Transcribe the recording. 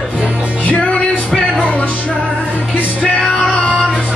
Union's been on strike, he's down on his.